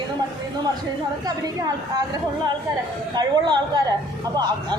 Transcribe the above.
മറ്റു ചെയ്യുന്നു, മറിച്ച് ചെയ്യുന്നു, അതൊക്കെ അഭിനയിക്കാൻ ആഗ്രഹമുള്ള ആൾക്കാരാണ്, കഴിവുള്ള ആൾക്കാരാണ്. അപ്പോൾ.